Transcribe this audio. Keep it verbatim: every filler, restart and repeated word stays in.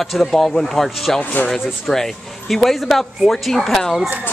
To the Baldwin Park shelter as a stray. He weighs about fourteen pounds.